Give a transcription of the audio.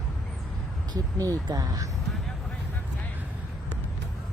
คลิปนี้กะ